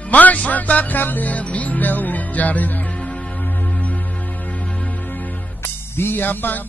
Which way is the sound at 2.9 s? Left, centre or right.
Left.